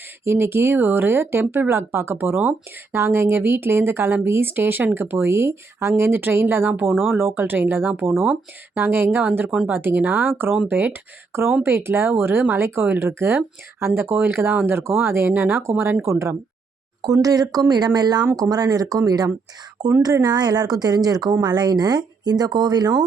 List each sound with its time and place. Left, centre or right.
0.3 s speech: right
9.5 s speech: centre
9.7 s speech: right
16.0 s speech: right
17.0 s speech: right
18.3 s speech: right
20.2 s speech: right
21.4 s speech: right